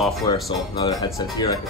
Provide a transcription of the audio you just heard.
Software, so another headset here I can